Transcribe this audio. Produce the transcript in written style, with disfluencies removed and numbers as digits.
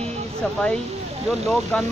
सफाई जो लोग गंद।